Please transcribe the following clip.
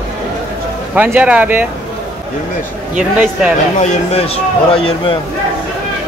Pancar abi. 25. 25 TL. Elma 25, ora 20.